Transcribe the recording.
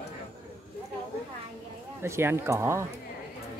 Nó chỉ ăn cỏ.